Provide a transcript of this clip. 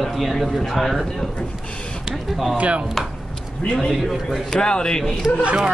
At the end of your turn. Go. Really? Duality. Sure.